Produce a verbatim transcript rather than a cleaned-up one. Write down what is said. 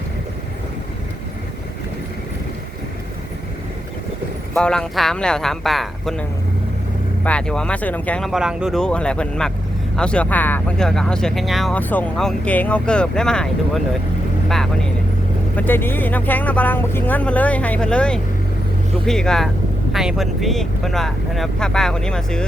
เบาลังถามแล้วถามป้าคนหนึ่ง ป้าที่ว่ามาซื้อน้ำแข็งน้ำเบาลังดูๆอะไรเพิ่นมักเอาเสื้อผ้าบางเทื่อก็เอาเสื้อแขนยาวเอาส่งเอากางเกงเอาเกิบได้มาให้ทุกคนเลยป้าคนนี้นี่เพิ่นใจดีน้ำแข็งน้ำบาลังบ่คิดเงินเพิ่นเลยให้เพิ่นเลย ลูกพี่ก็ให้เพิ่นฟรีเพิ่นว่าอันนั้นถ้าป้าคนนี้มาซื้อ